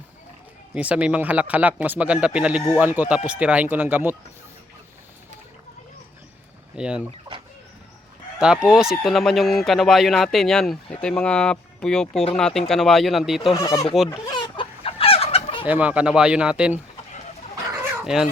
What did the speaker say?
Minsan may mga halak-halak, mas maganda pinaliguan ko tapos tirahin ko ng gamot. Ayan. Tapos ito naman yung kanawayo natin, yan. Ito yung mga puro nating kanawayo nandito, nakabukod. Ayan mga kanawayo natin. Ayan.